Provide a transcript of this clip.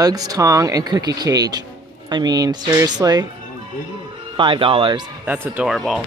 Uggs, tong, and cookie cage. I mean, seriously? $5. That's adorable.